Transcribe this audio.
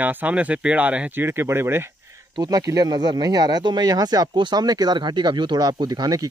यहाँ सामने से पेड़ आ रहे हैं चीड़ के बड़े बड़े, तो उतना क्लियर नज़र नहीं आ रहा है। तो मैं यहाँ से आपको सामने केदार घाटी का व्यू थोड़ा आपको दिखाने की।